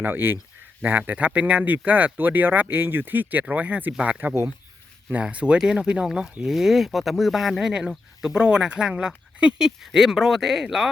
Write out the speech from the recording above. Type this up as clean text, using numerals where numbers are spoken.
เอาเองนะฮะแต่ถ้าเป็นงานดิบก็ตัวเดียวรับเองอยู่ที่ 750 บาทครับผม นะสวยเด้เนาะพี่น้องเนาะเอ๊ะพอแต่มือบ้านเฮ้ยเนี่ยเนาะตัวโบรนะคลั่งแล้ว เอ็มโบรเต้ล้อ